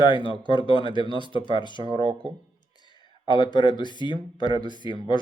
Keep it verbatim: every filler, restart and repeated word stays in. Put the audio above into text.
Звичайно, кордони дев'яносто першого року, але передусім, передусім.